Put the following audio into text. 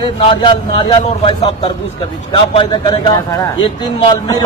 नारियल और भाई साहब तरबूज का बीज क्या फायदा करेगा? ये तीन माल मेरे।